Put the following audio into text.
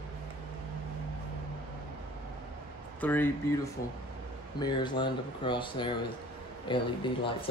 Three beautiful mirrors lined up across there with LED lights.